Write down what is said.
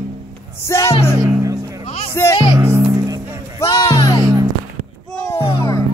7, 6, 5, 4.